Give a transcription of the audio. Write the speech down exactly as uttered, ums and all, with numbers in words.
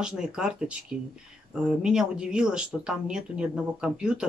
Карточки. Меня удивило, что там нету ни одного компьютера.